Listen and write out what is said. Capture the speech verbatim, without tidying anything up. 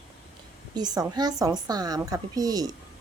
ปี สองห้าสองสาม ค่ะพี่ๆ